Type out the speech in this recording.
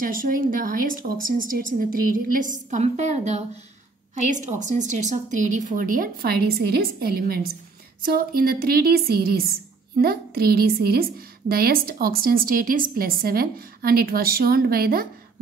Are showing the highest oxidation states in the 3D. Let's compare the highest oxidation states of 3D, 4D and 5D series elements. So in the 3D series, the highest oxidation state is +7 and it was shown by the